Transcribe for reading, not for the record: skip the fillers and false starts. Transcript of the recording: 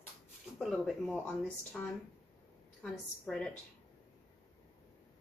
I'll put a little bit more on this time, kind of spread it.